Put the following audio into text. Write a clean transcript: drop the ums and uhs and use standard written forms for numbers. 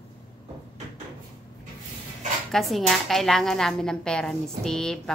Kasi nga, kailangan namin ng pera ni Steve.